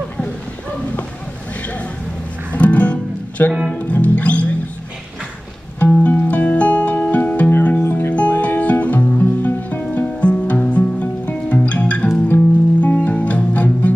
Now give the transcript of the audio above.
Check. Aaron Lucan plays.